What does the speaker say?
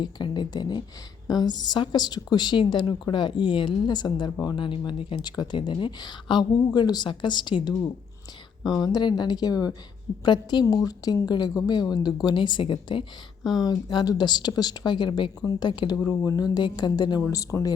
ಕಂಡಿದ್ದೇನೆ. ಸಾಕಷ್ಟು ಖುಷಿಯಿಂದನೂ ಕೂಡ ಈ ಎಲ್ಲ ಸಂದರ್ಭವನ್ನು ನಿಮ್ಮೊಂದಿಗೆ ಹಂಚ್ಕೋತಿದ್ದೇನೆ. ಆ ಹೂವುಗಳು ಸಾಕಷ್ಟಿದ್ವು. ಅಂದರೆ ನನಗೆ ಪ್ರತಿ 3 ತಿಂಗಳಿಗೊಮ್ಮೆ ಒಂದು ಗೊನೆ ಸಿಗುತ್ತೆ. ಅದು ದಷ್ಟಪುಷ್ಟವಾಗಿರಬೇಕು ಅಂತ ಕೆಲವರು ಒಂದೊಂದೇ ಕಂದನ್ನು ಉಳಿಸ್ಕೊಂಡು.